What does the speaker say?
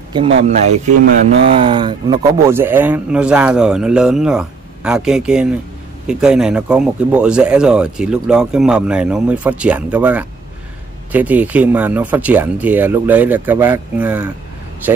Cái mầm này khi mà nó có bộ rễ nó ra rồi, nó lớn rồi. Cái cây này nó có một cái bộ rễ rồi thì lúc đó cái mầm này nó mới phát triển các bác ạ. Thế thì khi mà nó phát triển thì lúc đấy là các bác sẽ.